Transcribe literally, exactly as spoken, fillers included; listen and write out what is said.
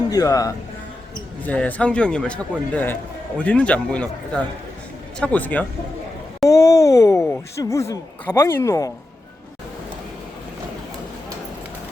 인디와 이제 상주 형님을 찾고 있는데 어디 있는지 안 보이노. 일단 찾고 있을게요. 오, 씨 무슨 가방이 있노?